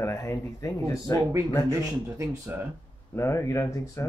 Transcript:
That a handy thing? You just Well, we've been conditioned to think so. No, you don't think so?